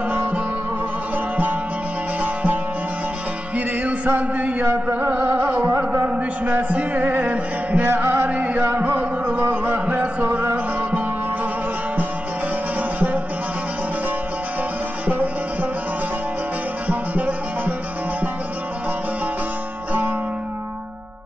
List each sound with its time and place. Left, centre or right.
1.3 s music: right
5.2 s music: right
5.9 s a sound: right
6.7 s music: right
8.3 s music: right
8.8 s music: right
10.5 s music: right